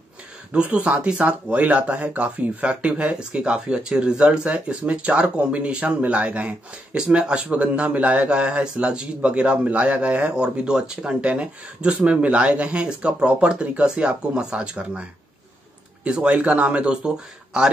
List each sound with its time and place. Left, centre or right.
0.5 s speech: centre